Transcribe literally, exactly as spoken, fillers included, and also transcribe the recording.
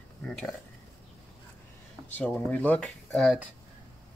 Okay. So when we look at